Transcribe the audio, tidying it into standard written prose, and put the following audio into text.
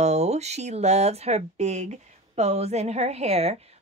She loves her big bows in her hair.